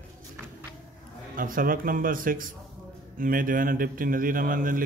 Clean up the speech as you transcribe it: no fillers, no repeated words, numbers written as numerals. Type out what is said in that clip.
अब सबक नंबर 6 में जो है ना डिप्टी नज़ीर अहमद ने।